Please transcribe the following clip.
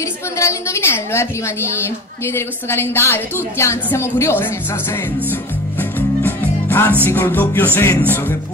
Rispondere all'indovinello, prima di vedere questo calendario. Tutti, anzi, siamo curiosi. Senza senso, anzi col doppio senso che.